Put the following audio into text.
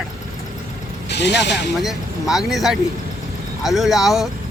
देण्यासाठी म्हणजे मागणीसाठी आलेलो आहोत.